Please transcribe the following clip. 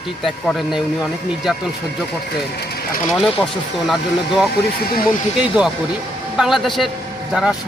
ত্যাগ করেন নাই, উনি অনেক নির্যাতন সহ্য করছেন, এখন অনেক অসুস্থ। ওনার জন্য দোয়া করি, শুধু মন থেকেই দোয়া করি। বাংলাদেশের যারা